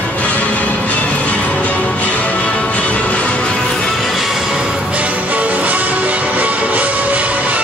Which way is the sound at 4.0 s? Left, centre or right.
Centre.